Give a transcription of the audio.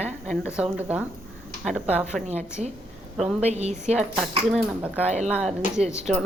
ரெண்டு சவுண்டு தான். அடுப்பை ஆஃப் பண்ணியாச்சு. ரொம்ப ஈஸியாக டக்குன்னு நம்ம காயெல்லாம் அரிஞ்சு வச்சிட்டோம்னா.